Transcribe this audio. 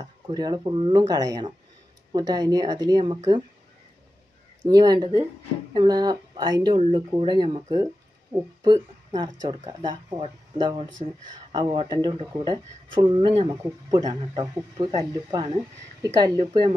കുരുകൾ ഫുള്ളും കളയണം. എന്നിട്ട് അതിൽ നമുക്ക് ഇനി വേണ്ടത് നമ്മൾ അതിന്റെ ഉള്ളിൽ കൂടെ നമുക്ക് ഉപ്പ് നിറച്ച് കൊടുക്കുക. ദാ ഹോൾസ്, ആ ഓട്ടന്റെ ഉള്ളിൽ കൂടെ ഫുള്ളും നമുക്ക് ഉപ്പിടണം കേട്ടോ. ഉപ്പ് കല്ലുപ്പാണ്. ഈ കല്ലുപ്പ്.